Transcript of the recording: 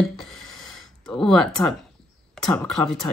All that type of clubby type.